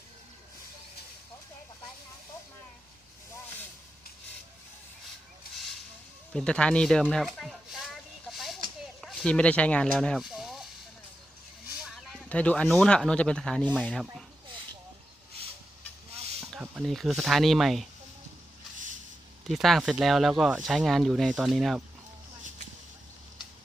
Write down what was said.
เป็นสถานีเดิมนะครับ ที่ไม่ได้ใช้งานแล้วนะครับ ถ้าดูอันนู้นครับอันนู้นจะเป็นสถานีใหม่นะครับ ครับ อันนี้คือสถานีใหม่ ที่สร้างเสร็จแล้วแล้วก็ใช้งานอยู่ในตอนนี้นะครับ